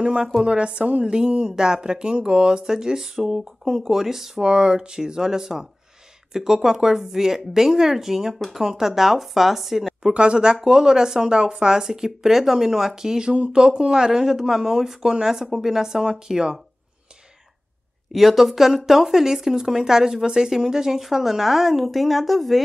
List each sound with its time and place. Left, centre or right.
0.0 s a woman's voice: right
1.0 s speech: right
2.6 s a woman's voice: centre
4.4 s a woman's voice: right; by 10.1 s centre
10.1 s speech: right
13.3 s a woman's voice: right
18.1 s a woman's voice: centre